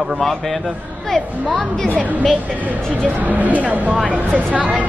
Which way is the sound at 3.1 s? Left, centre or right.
Right.